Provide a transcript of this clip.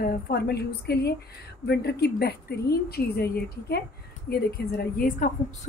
Formal use के लिए winter की बेहतरीन चीज़ है ये, ठीक है। ये देखें ज़रा, ये इसका खूबसूरत।